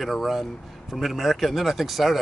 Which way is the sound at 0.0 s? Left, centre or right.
Centre.